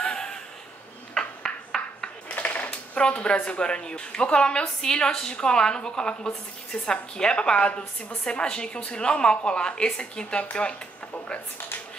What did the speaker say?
Pronto, Brasil Guarani. Vou colar meu cílio antes de colar, não vou colar com vocês aqui, que você sabe que é babado. Se você imagina que um cílio normal colar, esse aqui então é pior ainda, tá bom, Brasil?